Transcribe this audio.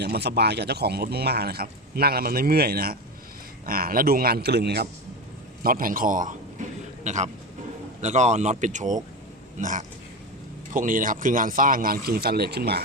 เนี่ยมันสบายกับเจ้าของรถมากๆนะครับ นั่งแล้วมันไม่เมื่อยนะฮะ แล้วดูงานกลึงนะครับ น็อตแผงคอ นะครับ แล้วก็น็อตปิดโช้คนะฮะ พวกนี้นะครับคืองานสร้างงานกลึงสแตนเลสขึ้นมา